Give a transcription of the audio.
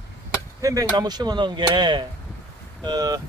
편백나무 심어 놓은 게.